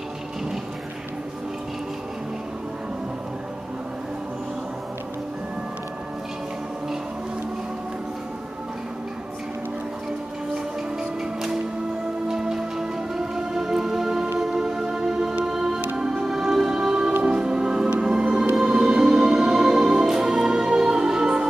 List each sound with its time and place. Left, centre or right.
12.3 s music: centre
18.6 s music: centre